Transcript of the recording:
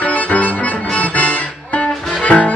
(no speech)